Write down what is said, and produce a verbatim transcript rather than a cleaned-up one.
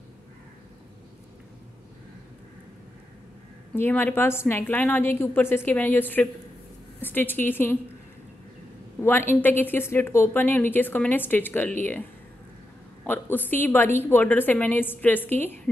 ये हमारे पास neck line आ जाएगी ऊपर से इसके मैंने जो स्ट्रिप स्टिच की थी, वन इंच तक इसकी स्लिट ओपन है, नीचे इसको मैंने स्टिच कर लिया है और उसी बारीक बॉर्डर से मैंने इस ड्रेस की।